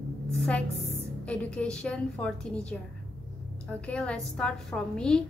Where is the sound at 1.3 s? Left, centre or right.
Centre.